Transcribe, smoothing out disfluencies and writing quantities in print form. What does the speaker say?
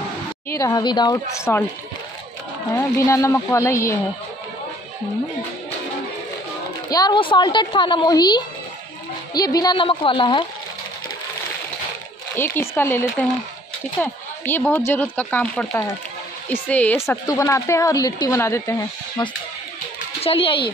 ये रहा without salt है, बिना नमक वाला ये है। यार वो सॉल्टेड था ना मोही, ये बिना नमक वाला है। एक इसका ले लेते हैं, ठीक है। ये बहुत ज़रूरत का काम पड़ता है, इससे सत्तू बनाते हैं और लिट्टी बना देते हैं, मस्त। चलिए आइए।